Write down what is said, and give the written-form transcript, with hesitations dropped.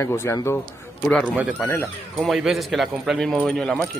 Negociando puro arrumes de panela. Como hay veces que la compra el mismo dueño de la máquina.